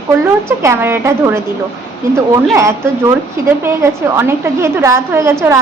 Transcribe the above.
করলো হচ্ছে ক্যামেরাটা ধরে দিল, কিন্তু ওর না এত জোর খিদে পেয়ে গেছে, অনেকটা যেহেতু রাত হয়ে গেছে।